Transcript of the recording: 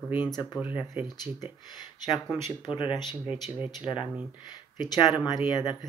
Cuviință pururea fericite, și acum și pururea și în vecii vecilor. Amin. Fecioară Maria, dacă